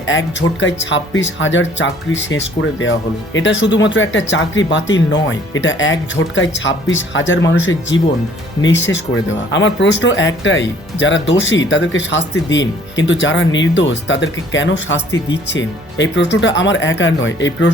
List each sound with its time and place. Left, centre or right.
0.0 s speech: left